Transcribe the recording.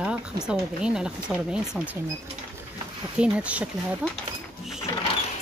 45 على 45 سنتيمتر. وكاين هذا الشكل هذا.